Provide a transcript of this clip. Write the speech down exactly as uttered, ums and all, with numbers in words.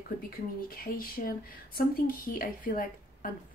It could be communication. Something here I feel like